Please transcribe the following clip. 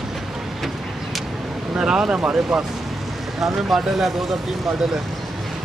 मेहरान है हमारे पास, 98 मॉडल है, 2003 मॉडल है।